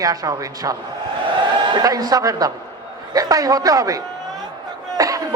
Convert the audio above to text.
আসা হবে ইনশাল্লাহ। এটা ইনসাফের দাবি, এটাই হতে হবে।